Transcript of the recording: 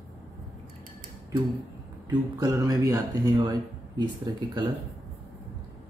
Tube colour में भी आते हैं वाइट, इस तरह के कलर।